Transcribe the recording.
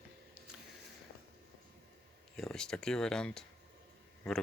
Є ось такий варіант.